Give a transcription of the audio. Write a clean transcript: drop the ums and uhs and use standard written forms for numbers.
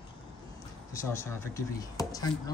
This also have a Givi tank.